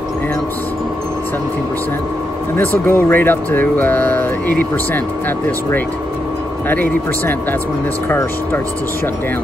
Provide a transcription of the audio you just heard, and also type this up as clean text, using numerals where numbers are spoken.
Amps, 17%. And this will go right up to 80% at this rate. At 80%, that's when this car starts to shut down.